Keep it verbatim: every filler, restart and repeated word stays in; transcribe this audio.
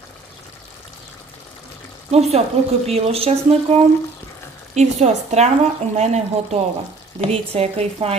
Ну все, прокипіло з часником. І все, страва у мене готова. Дивіться, який файний.